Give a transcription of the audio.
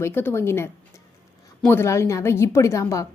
வைக்க துவங்கினர். முதலாளினாவே இப்படிதான்பா.